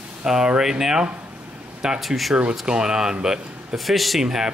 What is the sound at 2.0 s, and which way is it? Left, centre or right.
Speech, centre.